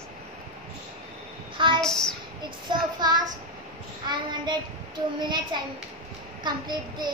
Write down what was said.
Hi, it's so fast. I'm under 2 minutes. I complete.